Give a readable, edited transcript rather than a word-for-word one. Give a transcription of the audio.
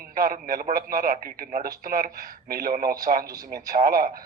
నిలబడుతున్నారు, అటు ఇటు నడుస్తున్నారు. మీలో ఉన్న ఉత్సాహం చూసి మేము చాలా